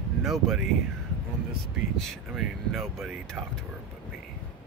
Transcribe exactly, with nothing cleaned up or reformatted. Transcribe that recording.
Nobody on this beach, I mean, nobody talked to her but me.